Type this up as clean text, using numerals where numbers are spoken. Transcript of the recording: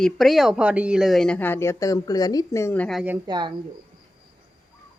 เปรี้ยวพอดีเลยนะคะ เดี๋ยวเติมเกลือนิดนึงนะคะ ยังจางอยู่